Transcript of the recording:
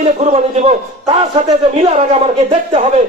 কুরবানি দিব, তার সাথে যে মিলার আগে আমাকে দেখতে হবে।